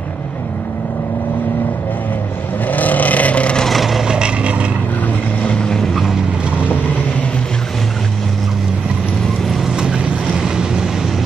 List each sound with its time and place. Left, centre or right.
2.7 s vehicle: left
3.6 s vehicle: centre
4.1 s vehicle: right
5.6 s vehicle: centre
9.8 s vehicle: right